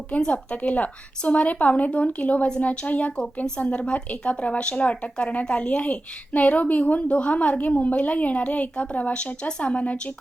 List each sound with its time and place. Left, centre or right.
0.3 s speech: left